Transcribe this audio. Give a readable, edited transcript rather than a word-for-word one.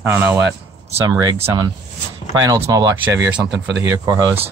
I don't know what, some rig, someone, probably an old small block Chevy or something for the heater core hose.